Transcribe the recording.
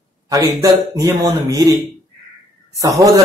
ಹಾಗೆ ಯುದ್ಧ ನಿಯಮವನ್ನು ಮೀರಿ ಸಹೋದರ.